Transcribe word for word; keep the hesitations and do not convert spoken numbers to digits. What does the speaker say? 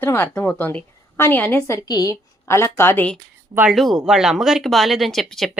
అర్థమవుతోంది అని అనేసరికి, అలా కాదే, వాళ్ళు వాళ్ళ అమ్మగారికి బాగాలేదని చెప్పి చెప్పారు.